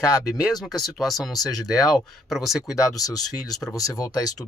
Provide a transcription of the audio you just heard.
Cabe, mesmo que a situação não seja ideal, para você cuidar dos seus filhos, para você voltar a estudar.